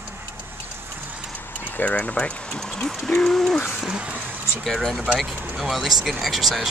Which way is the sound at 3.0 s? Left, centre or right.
Centre.